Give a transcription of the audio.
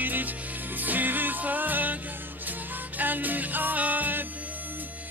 It to forget, and I.